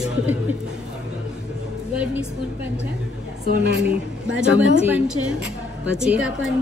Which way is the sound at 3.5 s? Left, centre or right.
Right.